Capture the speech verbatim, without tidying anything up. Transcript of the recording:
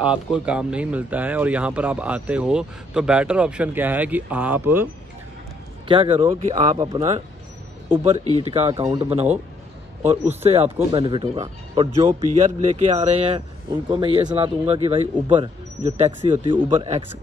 आपको काम नहीं मिलता है और यहाँ पर आप आते हो तो बेटर ऑप्शन क्या है कि आप क्या करो कि आप अपना उबर ईट का अकाउंट बनाओ और उससे आपको बेनिफिट होगा। और जो पीआर लेके आ रहे हैं उनको मैं ये सलाह दूंगा कि भाई उबर जो टैक्सी होती है, उबर एक्स।